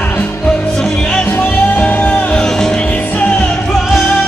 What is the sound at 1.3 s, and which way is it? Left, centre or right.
Music, left.